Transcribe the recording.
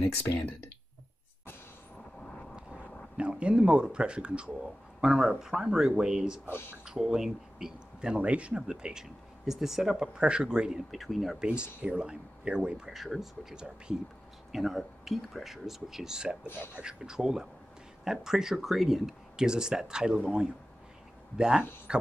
Expanded. Now, in the mode of pressure control, one of our primary ways of controlling the ventilation of the patient is to set up a pressure gradient between our base airway pressures, which is our PEEP, and our peak pressures, which is set with our pressure control level. That pressure gradient gives us that tidal volume. That, coupled